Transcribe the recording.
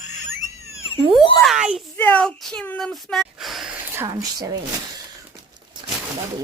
Why Kingdoms man? Tamam işte beyler. Hadi.